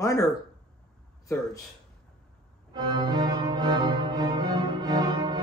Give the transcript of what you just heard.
Minor thirds.